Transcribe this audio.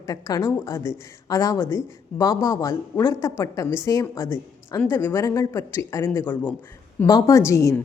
கனவு அது. அதாவது பாபாவால் உணர்த்தப்பட்ட விஷயம் அது. அந்த விவரங்கள் பற்றி அறிந்து கொள்வோம். பாபாஜியின்.